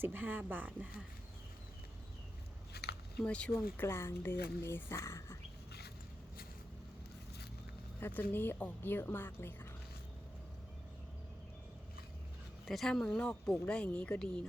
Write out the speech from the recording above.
15 บาทนะคะ เมื่อช่วงกลางเดือนเมษาค่ะ แล้วตอนนี้ออกเยอะมากเลยค่ะ แต่ถ้าเมืองนอกปลูกได้อย่างนี้ก็ดีเนาะ